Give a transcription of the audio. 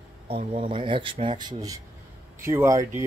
On one of my X-Max's QID